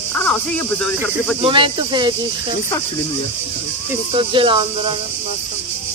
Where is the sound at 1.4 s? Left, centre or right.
Centre.